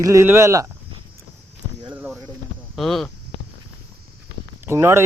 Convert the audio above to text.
ಇಲ್ಲಿ ಇಲ್ವೇ ಇಲ್ಲ. ಹೇಳಿದ್ರಲ್ಲ ಹೊರಗಡೆ ಅಂತ. ಹ್ಞೂ, ಈಗ ನೋಡು.